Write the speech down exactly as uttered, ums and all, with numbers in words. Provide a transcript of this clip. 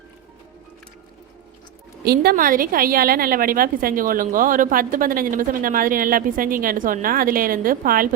இந்த மாதிரி கையால் நல்ல வடிவாக பிசைஞ்சு கொள்ளுங்க. ஒரு பத்து பதினஞ்சு நிமிஷம் இந்த மாதிரி நல்லா பிசைஞ்சிங்கன்னு சொன்னால் அதிலேருந்து பால்.